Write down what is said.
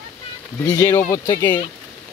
ব্রিজের ওপর থেকে।